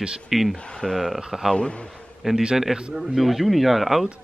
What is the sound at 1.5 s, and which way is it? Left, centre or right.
Speech, left.